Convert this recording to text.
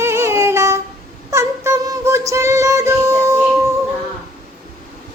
వేళ పంతంబు చెల్లదు.